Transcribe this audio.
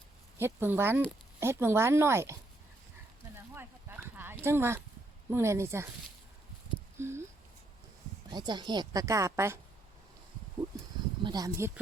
เห็ดเผิ้งหวาน เห็ดเผิ้งหวานน้อย นั่นน่ะ ห้อยเขาตัดขาอยู่ จังหวะ มึงแน่นี่จ้ะ ไปจ้ะ แหกตะกร้าไป มาดามเห็ด